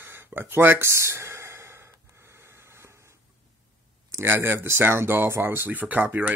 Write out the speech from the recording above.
by Plexx. Yeah, I have the sound off, obviously, for copyright